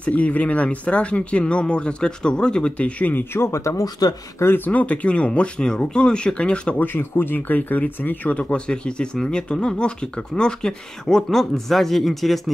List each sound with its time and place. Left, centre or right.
0.0 s speech: left
3.0 s speech: left
4.6 s speech: left
6.8 s speech: left
7.3 s speech: left; by 12.4 s centre